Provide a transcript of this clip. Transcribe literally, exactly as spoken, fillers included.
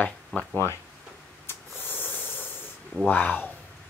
Đây, mặt ngoài. Wow.